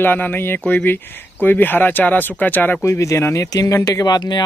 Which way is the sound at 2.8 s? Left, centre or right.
Left.